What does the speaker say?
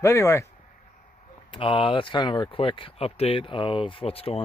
But anyway, that's kind of our quick update of what's going